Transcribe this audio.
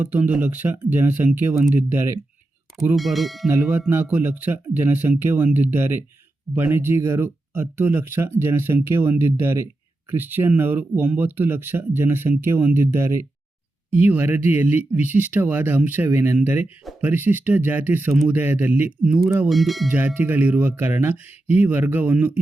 61 ಲಕ್ಷ ಜನಸಂಖ್ಯೆ ಹೊಂದಿದ್ದಾರೆ. ಕುರುಬರು 44 ಲಕ್ಷ ಜನಸಂಖ್ಯೆ ಹೊಂದಿದ್ದಾರೆ. ಬಣಜಿಗರು 10 ಲಕ್ಷ ಜನಸಂಖ್ಯೆ ಹೊಂದಿದ್ದಾರೆ. ಕ್ರಿಶ್ಚಿಯನ್ನರು 9 ಲಕ್ಷ ಜನಸಂಖ್ಯೆ ಹೊಂದಿದ್ದಾರೆ. ಈ ವರದಿಯಲ್ಲಿ ವಿಶಿಷ್ಟವಾದ ಅಂಶವೇನೆಂದರೆ, ಪರಿಶಿಷ್ಟ ಜಾತಿ ಸಮುದಾಯದಲ್ಲಿ 101 ಜಾತಿಗಳಿರುವ ಕಾರಣ ಈ ವರ್ಗವನ್ನು.